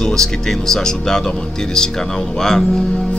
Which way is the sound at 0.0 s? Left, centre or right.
Centre.